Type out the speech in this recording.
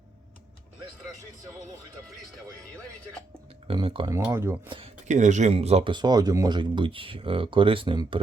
Не страшиться вологи та плісняви, і навіть якщо Вимикаємо аудіо. Такий режим запису аудіо може бути корисним при